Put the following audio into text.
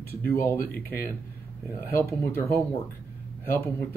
do all that you can. Help them with their homework, help them with